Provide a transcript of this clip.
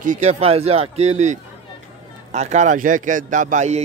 Que quer fazer aquele acarajé que é da Bahia.